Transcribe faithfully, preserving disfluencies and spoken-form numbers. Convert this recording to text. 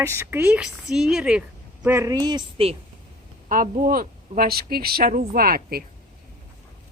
Важких сірих, перистих або важких шаруватих.